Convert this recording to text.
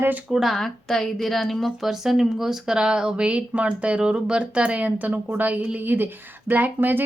ಕೂಡ ಆಗ್ತಾ ಇದ್ದೀರಾ. ನಿಮ್ಮ ಪರ್ಸನ್ ನಿಮಗೋಸ್ಕರ ವೆಯ್ಟ್ ಮಾಡ್ತಾ ಇರೋರು ಬರ್ತಾರೆ ಅಂತಲೂ ಕೂಡ ಇಲ್ಲಿ ಇದೆ. Black magic.